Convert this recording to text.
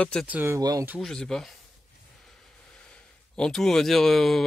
Peut-être, ouais, en tout, je sais pas. En tout, on va dire.